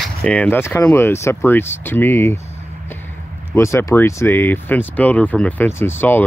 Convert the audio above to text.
And that's kind of what separates, to me, what separates a fence builder from a fence installer.